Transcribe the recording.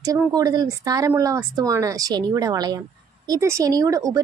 ഏറ്റവും കൂടുതൽ വിസ്താരമുള്ള വസ്തുവാണ് ശനിയുടെ വളയം. ഇത് ശനിയുടെ.